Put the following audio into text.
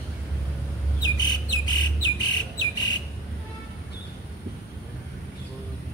(no speech)